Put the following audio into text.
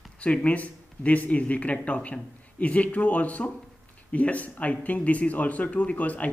So it means this is the correct option. Is it true also? Yes, I think this is also true because I